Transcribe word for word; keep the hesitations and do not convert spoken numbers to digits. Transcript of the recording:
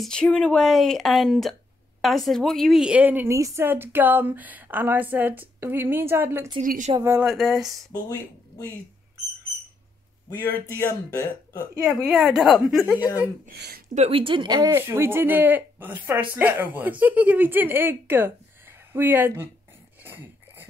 He's chewing away, and I said, "What you eating?" And he said gum, and I said, we, me and Dad looked at each other like this. But we we we heard the um bit, but Yeah, we heard um, the um but we didn't hear. We sure didn't hear. What the first letter was. We didn't hear g. We had.